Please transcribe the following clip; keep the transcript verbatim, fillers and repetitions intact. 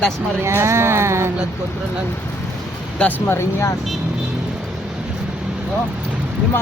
Dasmariñas, no? Ang mga Ayan. flood control ng Dasmariñas. No? Yung mga